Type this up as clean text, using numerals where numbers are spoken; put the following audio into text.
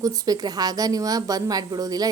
ಕುದಿಸ್ಬೇಕ್ರಿ. ಆಗ ನೀವು ಬಂದ್ ಮಾಡಿಬಿಡೋದಿಲ್ಲ.